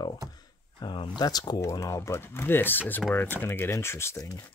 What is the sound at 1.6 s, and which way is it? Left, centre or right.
Speech, left.